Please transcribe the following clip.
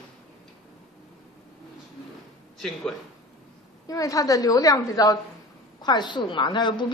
轻轨。因为它的流量比较快速嘛，它又不。